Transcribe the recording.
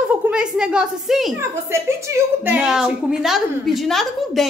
Eu vou comer esse negócio assim? Ah, você pediu com dente. Não, comi nada, não pedi nada com dente.